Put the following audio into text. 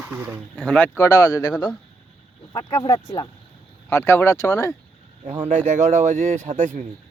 এখন রাত কটা বাজে দেখো তো? ফাটকা ফুটাচ্ছিলাম। ফাটকা ফুটাচ্ছ মানে? এখন রাত 11টা বাজে 27 মিনিট।